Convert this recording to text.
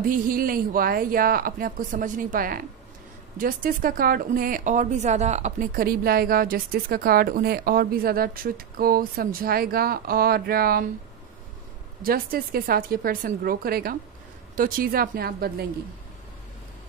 अभी हील नहीं हुआ है या अपने आप को समझ नहीं पाया है। जस्टिस का कार्ड उन्हें और भी ज़्यादा अपने करीब लाएगा, जस्टिस का कार्ड उन्हें और भी ज़्यादा ट्रुथ को समझाएगा और जस्टिस के साथ ये पर्सन ग्रो करेगा तो चीज़ें अपने आप बदलेंगी।